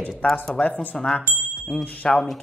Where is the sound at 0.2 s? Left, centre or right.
Left.